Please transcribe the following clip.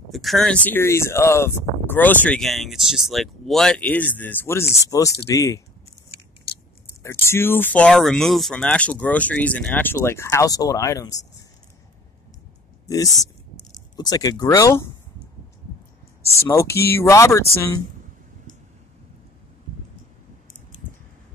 The current series of Grossery Gang, it's just like, what is this? What is this supposed to be? They're too far removed from actual groceries and actual like household items. This looks like a grill. Smokey Robertson.